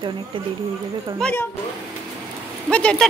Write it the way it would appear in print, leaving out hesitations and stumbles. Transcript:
অনেকটা দেরি হয়ে যাবে, কারণ।